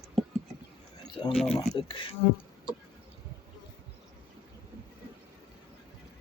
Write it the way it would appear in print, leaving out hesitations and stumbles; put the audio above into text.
Evet, alamadık.